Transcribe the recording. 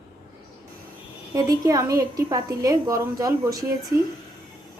এদিকে আমি একটি পাতিলে গরম জল বসিয়েছি।